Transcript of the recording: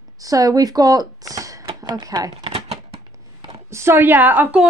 So we've got, okay. So yeah, I've got